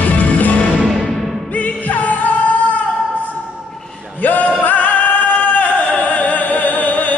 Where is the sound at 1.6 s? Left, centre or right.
Left.